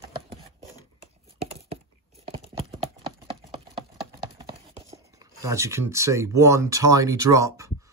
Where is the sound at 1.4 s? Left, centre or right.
Right.